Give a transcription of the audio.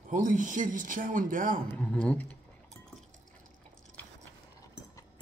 Holy shit, he's chowing down. Mm-hmm.